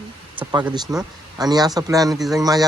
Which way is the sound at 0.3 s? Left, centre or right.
Centre.